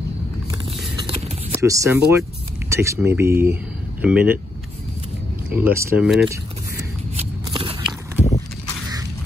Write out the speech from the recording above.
To assemble it, it takes maybe a minute, less than a minute.